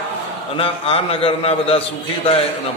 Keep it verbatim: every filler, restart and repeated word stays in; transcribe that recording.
અને આ નગરના બધા સુખી થાય અને.